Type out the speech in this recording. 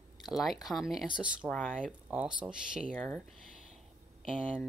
Like, comment, and subscribe. Also share. And